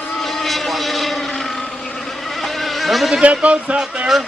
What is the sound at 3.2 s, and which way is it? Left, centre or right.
Speech, right.